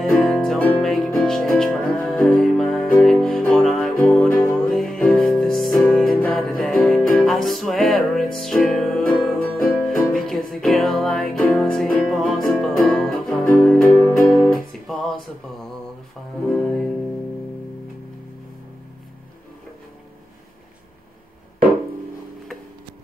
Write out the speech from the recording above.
Don't make me change my mind. But I wanna live to see another day. I swear it's true, because a girl like you is impossible to find. It's impossible to find.